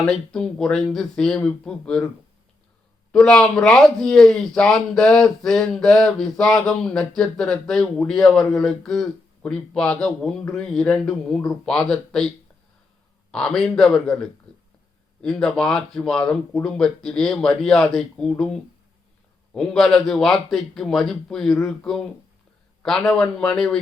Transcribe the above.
அனைத்தும் குறைந்து சேமிப்பு பெருகும். துலாம் ராசியை சார்ந்த சேர்ந்த விசாகம் நட்சத்திரத்தை உடையவர்களுக்கு, குறிப்பாக 1, 2, 3 பாதத்தை அமைந்தவர்களுக்கு இந்த மார்ச் மாதம் குடும்பத்திலே மரியாதை கூடும். உங்களது வார்த்தைக்கு மதிப்பு இருக்கும். கணவன் மனைவி.